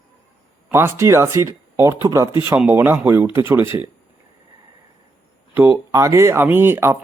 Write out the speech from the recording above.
পাঁচটি রাশির অর্থপ্রাপ্তির সম্ভাবনা হয়ে উঠতে চলেছে। তো আগে আমি।